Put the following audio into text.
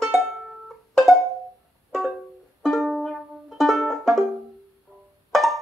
(no speech)